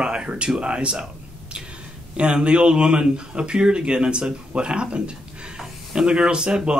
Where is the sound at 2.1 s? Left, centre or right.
Right.